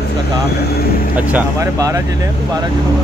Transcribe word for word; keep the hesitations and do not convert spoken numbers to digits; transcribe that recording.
इसका काम है। अच्छा। हमारे बारह जिले हैं तो बारह जिलों में।